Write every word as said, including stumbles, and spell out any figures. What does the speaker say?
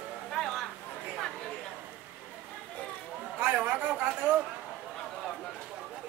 加油啊！加油啊！加加刀。